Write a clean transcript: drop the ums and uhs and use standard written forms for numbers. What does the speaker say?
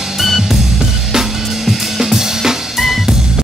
(no speech)